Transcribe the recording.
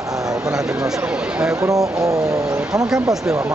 行われております。この多摩キャンパスでは、